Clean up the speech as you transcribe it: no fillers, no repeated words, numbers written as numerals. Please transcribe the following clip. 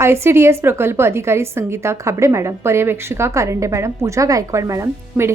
ICDS प्रकल्प अधिकारी Sangeeta खाबडे madam, पर्यवेक्षिका Karande madam, पूजा Gaikwad madam.